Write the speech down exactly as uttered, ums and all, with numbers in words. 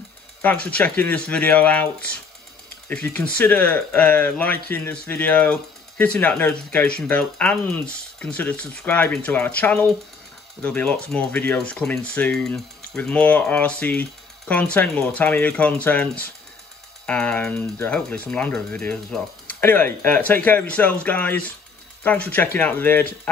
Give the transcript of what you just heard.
Thanks for checking this video out. If you consider uh, liking this video, hitting that notification bell, and consider subscribing to our channel. There'll be lots more videos coming soon with more R C content, more Tamiya content, and uh, hopefully some Land Rover videos as well. Anyway, uh, take care of yourselves, guys. Thanks for checking out the vid.